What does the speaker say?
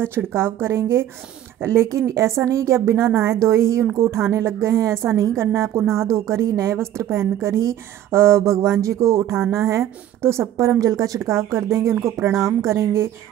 छिड़काव करेंगे। लेकिन ऐसा नहीं कि आप बिना नहाए धोए ही उनको उठाने लग गए हैं, ऐसा नहीं करना है। आपको नहा धोकर ही, नए वस्त्र पहनकर ही भगवान जी को उठाना है। तो सब पर हम जल का छिड़काव कर देंगे, उनको प्रणाम करेंगे।